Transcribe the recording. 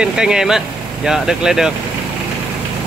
Trên kênh em á. Dạ, được lên đường.